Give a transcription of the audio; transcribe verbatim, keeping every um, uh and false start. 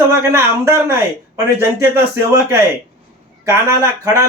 सेवक ना आमदार नाही, पण मी जनतेचा सेवक आहे. कानाला खडा.